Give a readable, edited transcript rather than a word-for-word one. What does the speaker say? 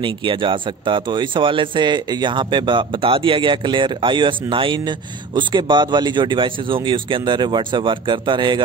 नहीं किया जा सकता। तो इस हवाले से यहाँ पे बता दिया गया क्लियर, iOS 9 उसके बाद वाली जो डिवाइसेस होंगी उसके अंदर व्हाट्सएप वर्क करता रहेगा।